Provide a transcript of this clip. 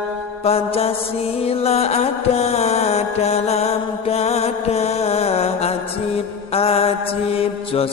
Pancasila ada dalam dada. Ajib, ajib, jos.